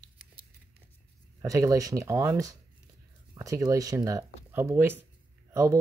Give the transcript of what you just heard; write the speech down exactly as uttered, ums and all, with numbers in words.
Articulation the arms, articulation the elbow waist, elbow.